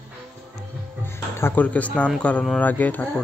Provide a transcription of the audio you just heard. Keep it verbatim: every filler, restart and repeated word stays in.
ঠাকুরকে স্নান করানোর আগে ঠাকুর।